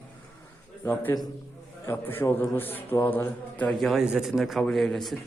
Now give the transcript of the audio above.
Rabbim yapmış olduğumuz duaları dergâh-ı izzetinde kabul eylesin.